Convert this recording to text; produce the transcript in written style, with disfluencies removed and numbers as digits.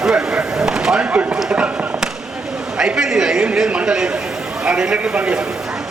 1 2 అయిపోయింది, ఏం లేదు, మంట లేదు. ఆ రెగ్యులేటర్ బంద్ చేస్తుంది.